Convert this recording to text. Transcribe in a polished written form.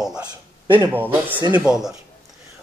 Bağlar. Beni bağlar, seni bağlar.